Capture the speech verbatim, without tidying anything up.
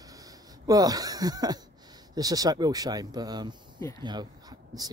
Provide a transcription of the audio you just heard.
Well, it's a real shame, but um, Yeah. you know, it's